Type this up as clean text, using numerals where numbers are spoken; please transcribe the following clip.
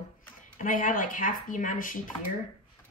And I had like half the amount of sheep here.